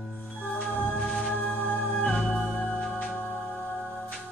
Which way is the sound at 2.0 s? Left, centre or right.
Centre.